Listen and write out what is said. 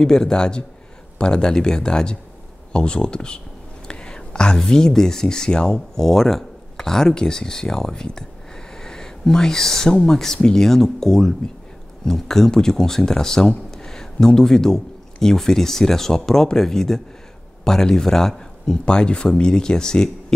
Liberdade para dar liberdade aos outros. A vida é essencial, ora, claro que é essencial a vida. Mas São Maximiliano Kolbe, num campo de concentração, não duvidou em oferecer a sua própria vida para livrar um pai de família que ia ser